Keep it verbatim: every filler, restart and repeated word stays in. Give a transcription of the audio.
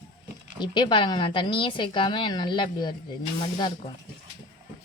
இப்போயே பாருங்கள், நான் தண்ணியே சேர்க்காம நல்லா அப்படி வருது. இந்த மாதிரி தான் இருக்கும்.